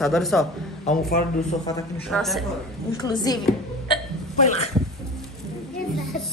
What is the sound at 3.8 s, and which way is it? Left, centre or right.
Hiccup, centre.